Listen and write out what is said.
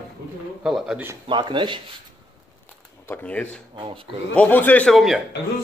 Hele, a když mákneš? No, tak nic. No, skoro. Obucuješ se o mě.